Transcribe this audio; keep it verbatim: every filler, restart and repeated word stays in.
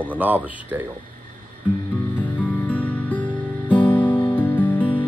On the novice scale.